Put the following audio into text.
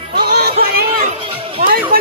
Oo, ayan. Oy,